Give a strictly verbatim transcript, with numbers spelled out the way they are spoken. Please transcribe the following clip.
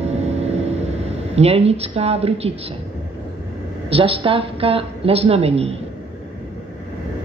Mělnická Vrutice. Zastávka na znamení.